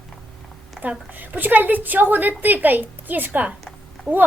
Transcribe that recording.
Так, почекай, нічого не тикай, кішка. О,